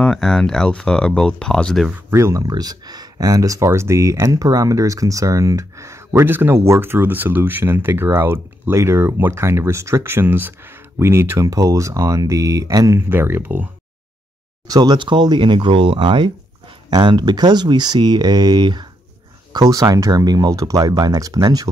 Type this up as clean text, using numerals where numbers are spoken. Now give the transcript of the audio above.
And alpha are both positive real numbers. And as far as the n parameter is concerned, we're just going to work through the solution and figure out later what kind of restrictions we need to impose on the n variable. So let's call the integral I, and because we see a cosine term being multiplied by an exponential